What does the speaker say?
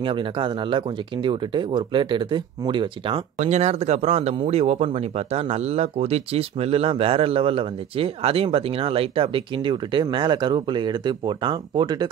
அப்படின்னாக்கா அதை நல்லா கொஞ்சம் கிண்டி விட்டுட்டு ஒரு பிளேட் எடுத்து மூடி வச்சுட்டான். கொஞ்ச நேரத்துக்கு அப்புறம் அந்த மூடியை ஓப்பன் பண்ணி பார்த்தா நல்லா கொதிச்சு ஸ்மெல்லுலாம் வேற லெவலில் வந்துச்சு. அதையும் பார்த்தீங்கன்னா லைட்டாக அப்படியே கிண்டி விட்டுட்டு மேலே கருவேப்பிலை எடுத்து போட்டான். போட்டுட்டு.